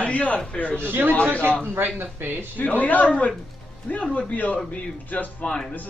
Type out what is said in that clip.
Leon fare. She only took it right in the face. Dude, Leon would be just fine. This